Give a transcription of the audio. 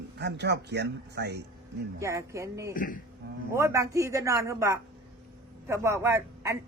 ท่านชอบเขียนใส่นี่หมอ จะเขียนนี่ โอ้ยบางทีก็นอนก็บอกเขาบอกว่าอัน